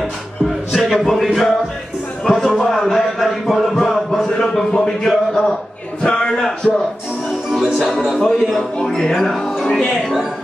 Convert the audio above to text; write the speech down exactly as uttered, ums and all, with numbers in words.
Shake it for me, girl. Bust a wild like, like you from the Bronx. Bust it open for me, girl. Uh, Turn up. Sure. I'ma chop it up. Oh yeah. Oh yeah, I know. Yeah.